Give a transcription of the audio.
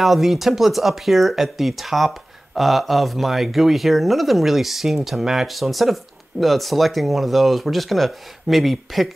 Now the templates up here at the top of my GUI here, none of them really seem to match. So instead of selecting one of those, we're just gonna maybe pick